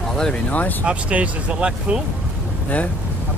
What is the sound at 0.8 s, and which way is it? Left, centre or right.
Speech, right.